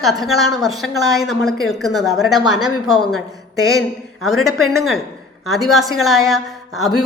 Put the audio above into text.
കഥകളാണ് വർഷങ്ങളായി നമ്മൾ കേൾക്കുന്നത്. അവരുടെ വനവിഭവങ്ങൾ, തേൻ, അവരുടെ പെണ്ണുങ്ങൾ, ആദിവാസികളായ.